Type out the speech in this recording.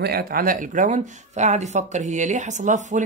وقعت على ال ground، فقعد يفكر هي ليه حصل لها falling.